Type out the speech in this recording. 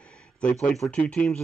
If they played for two teams